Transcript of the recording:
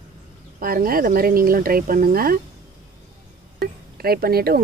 பாருங்கள், இதை மாதிரி நீங்களும் ட்ரை பண்ணுங்கள். ட்ரை பண்ணிவிட்டு.